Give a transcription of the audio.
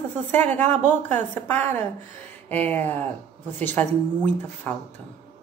Sossega, cala a boca, separa. Vocês fazem muita falta.